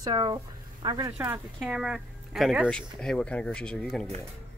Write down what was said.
So I'm going to turn off the camera. What kind of groceries? Hey, what kind of groceries are you going to get?